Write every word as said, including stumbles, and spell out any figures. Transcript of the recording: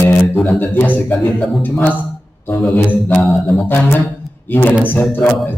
Durante el día se calienta mucho más todo lo que es la, la montaña, y en el centro.